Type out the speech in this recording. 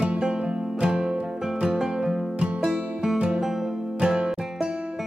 (no speech)